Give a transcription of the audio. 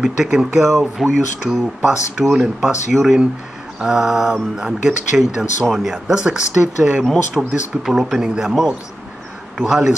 Be taken care of, who used to pass stool and pass urine and get changed and so on. Yeah, that's the state most of these people opening their mouths to Hurling.